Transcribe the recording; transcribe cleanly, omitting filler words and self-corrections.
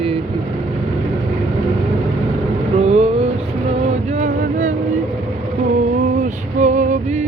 প্রশ্ন জানাই পুষ্প।